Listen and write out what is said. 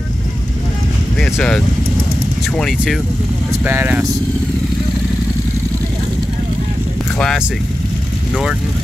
I think it's a 22. That's badass. Classic Norton.